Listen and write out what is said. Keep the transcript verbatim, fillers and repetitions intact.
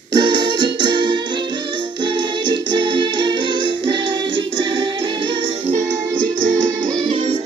VeggieTales, VeggieTales, VeggieTales, VeggieTales.